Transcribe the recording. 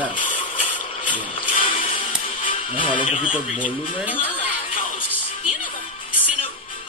Bien. Vamos a bajar un poquito el volumen.